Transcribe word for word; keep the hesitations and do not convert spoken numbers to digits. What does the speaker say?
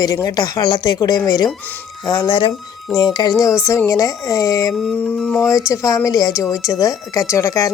വരും കേട്ടോ, വള്ളത്തിൽ കൂടെയും വരും. അന്നേരം കഴിഞ്ഞ ദിവസം ഇങ്ങനെ M O H ഫാമിലിയാണ് ചോദിച്ചത്, കച്ചവടക്കാരൻ.